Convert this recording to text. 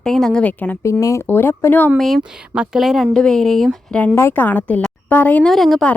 അങ്ങ് വെക്കണം. പിന്നെ ഒരപ്പനും അമ്മയും മക്കളെ രണ്ടുപേരെയും രണ്ടായി കാണത്തില്ല. പറയുന്നവരങ്ങ്.